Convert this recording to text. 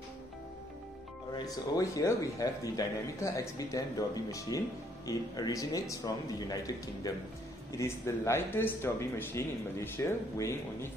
Alright, so over here we have the Dinamica XB10 Dobby machine. It originates from the United Kingdom. It is the lightest Dobby machine in Malaysia, weighing only